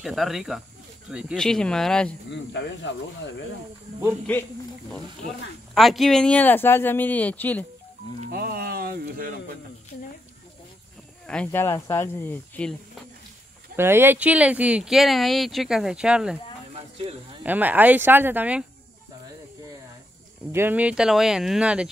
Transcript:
Que está rica. Riquísima. Muchísimas gracias. Está bien sabrosa, de veras. ¿Por qué? Aquí venía la salsa, mire, y el chile. Ay, no se dieron cuenta. Ahí está la salsa y el chile. Pero ahí hay chile si quieren ahí, chicas, echarle. Hay más chile, ¿eh? Hay salsa también. Yo el mío ahorita lo voy a llenar de chile.